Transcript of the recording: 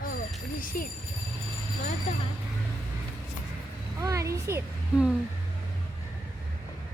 Oh, Rishit. ও, Rishit. হুম।